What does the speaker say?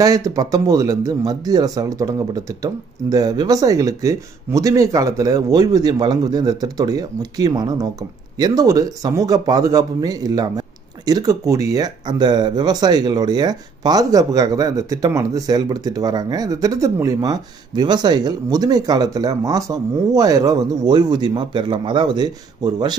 2019லேருந்து மத்திய அரசால் தொடங்கப்பட்ட திட்டம். இந்த விவசாயிகளுக்கு முதுமை காலத்தில் ஓய்வூதியம் வழங்குவது இந்த திட்டத்துடைய முக்கியமான நோக்கம். எந்த ஒரு சமூக பாதுகாப்புமே இல்லாமல் இருக்கக்கூடிய அந்த விவசாயிகளுடைய பாதுகாப்புக்காக தான் இந்த திட்டமானது செயல்படுத்திட்டு வராங்க. இந்த திட்டத்தின் மூலிமா விவசாயிகள் முதுமை காலத்தில் மாதம் 3000 ரூபா வந்து ஓய்வூதியமாக பெறலாம். அதாவது ஒரு வருஷம்.